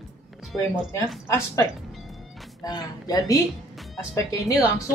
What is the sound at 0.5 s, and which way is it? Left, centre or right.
Speech, centre.